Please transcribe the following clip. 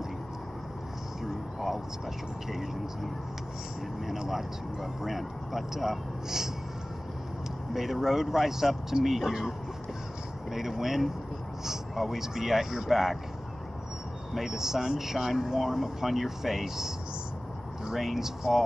Through all the special occasions, and it meant a lot to Brent. But may the road rise up to meet you. May the wind always be at your back. May the sun shine warm upon your face. The rains fall.